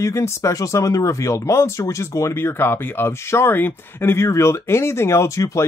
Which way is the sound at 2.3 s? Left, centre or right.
Left.